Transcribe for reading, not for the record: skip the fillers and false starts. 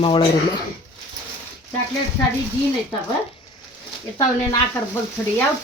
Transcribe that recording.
ಒಳಗ್ರಲ್ಲಿ. Chocolate sari gene ಐತಾವ ಇರ್ತಾವ. ನೇನು ಆಕರ್ ಬಲ್ ಸಡಿ ಯಾವ.